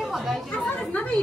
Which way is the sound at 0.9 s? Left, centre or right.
Left.